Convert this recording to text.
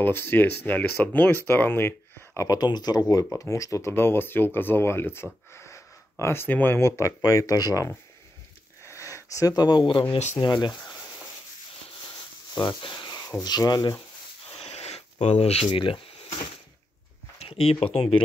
Все сняли с одной стороны, а потом с другой, потому что тогда у вас елка завалится. А снимаем вот так по этажам. С этого уровня сняли. Так, сжали, положили. И потом берем.